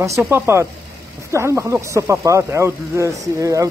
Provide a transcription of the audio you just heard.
السوبابات، فتح المخلوق السوبابات، عاود.